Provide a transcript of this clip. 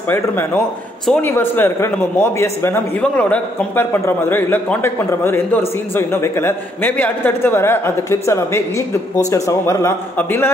ஸ்பைடர்மேனோ Sony வர்ஸ்ல இருக்கிற நம்ம Möbius, venom இவங்களோட கம்பேர் பண்ற மாதிரி இல்லை கான்டாக்ட் பண்ற மாதிரி எந்த ஒரு சீன்ஸும் இன்னும் வைக்கல. மேபி அடுத்தடுத்து வர அந்த கிளிப்ஸ் எல்லாமே லீக்டு போஸ்டர்ஸாகவும் வரலாம். அப்படி இல்லை.